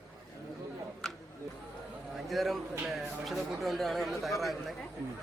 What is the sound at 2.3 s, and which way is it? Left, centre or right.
A man's voice, centre.